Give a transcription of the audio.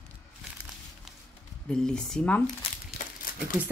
Bellissima. E questa.